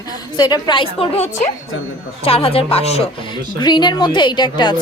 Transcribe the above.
তো এটার প্রাইস পড়বে হচ্ছে 4500। গ্রিনের মধ্যে এইটা একটা আছে।